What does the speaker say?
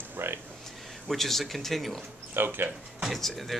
Right. Which is a continuum. Okay.